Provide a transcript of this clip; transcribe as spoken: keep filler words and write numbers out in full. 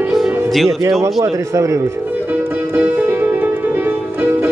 Нет, я Дело в том, его могу что... отреставрировать.